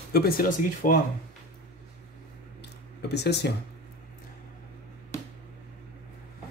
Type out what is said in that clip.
Eu pensei da seguinte forma. Eu pensei assim, ó.